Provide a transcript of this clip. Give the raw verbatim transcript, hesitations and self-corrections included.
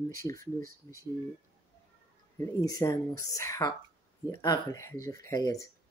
ماشي الفلوس، ماشي الإنسان، والصحة هي أغلى حاجة في الحياة.